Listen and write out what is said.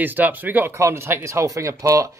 Up, so we've got to kind of take this whole thing apart.